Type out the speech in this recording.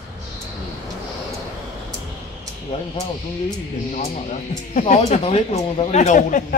Gửi con pháo xuống dưới. Đừng nói mà đó. Nói cho tao biết luôn, tao có đi đâu.